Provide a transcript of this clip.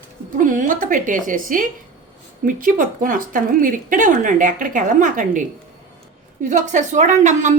ఇప్పుడు మూత పెట్టేసేసి మిర్చి పట్టుకొని వస్తాను. మీరు ఇక్కడే ఉండండి, ఎక్కడికి వెళ్ళమాకండి. ఇది ఒకసారి చూడండి అమ్మ.